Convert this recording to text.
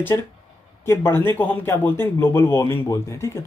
के बढ़ने को हम क्या बोलते हैं, ग्लोबल वार्मिंग बोलते हैं, ठीक है।